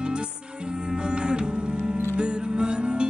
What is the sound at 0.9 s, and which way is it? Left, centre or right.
Music, right.